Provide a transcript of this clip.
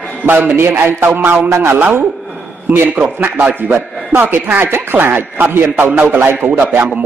បើម្នាងឯងទៅម៉ោងហ្នឹងឥឡូវមានគ្រោះថ្នាក់ដល់ជីវិត ដល់គេថាអញ្ចឹងខ្លាច អត់ហ៊ានទៅនៅកន្លែងគ្រូដល់5 6។